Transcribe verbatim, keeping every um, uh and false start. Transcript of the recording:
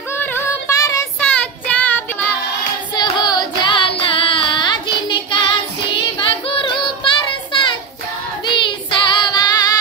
गुरु पर सच्चा विश्वास हो जाला, जिनका शिव गुरु पर सच्चा विश्वास।